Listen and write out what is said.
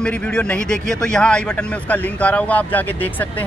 मेरी वीडियो नहीं देखी है तो यहाँ आई बटन में उसका लिंक आ रहा होगा, आप जाके देख सकते हैं।